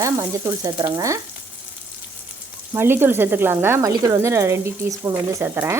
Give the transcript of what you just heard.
மஞ்சத்தூள் சேர்த்துறோங்க. மல்லித்தூள் சேர்த்துக்கலாங்க. மல்லித்தூள் வந்து நான் 2 டீஸ்பூன் வந்து சேர்த்துறேன்.